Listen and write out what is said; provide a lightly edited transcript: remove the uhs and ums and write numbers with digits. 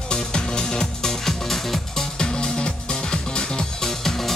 (no speech)